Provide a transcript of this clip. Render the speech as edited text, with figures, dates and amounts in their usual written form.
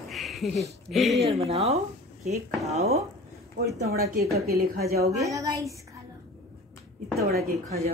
New year मनाओ, cake खाओ, और इतना बड़ा केक अकेले खा जाओगे? खा लो गाइस, खा लो। इतना बड़ा केक खा जाओ।